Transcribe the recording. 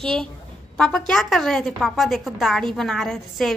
ये पापा क्या कर रहे थे? पापा देखो दाढ़ी बना रहे थे, सेविंग।